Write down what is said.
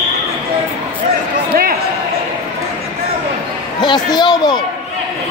Now. Pass the elbow.